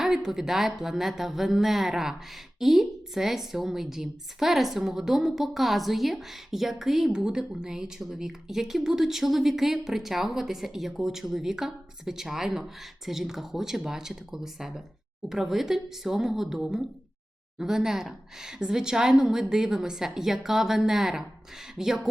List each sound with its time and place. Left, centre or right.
0.0 s a woman's voice: centre